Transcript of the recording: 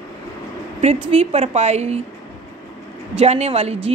पृथ्वी पर पाई जाने वाली।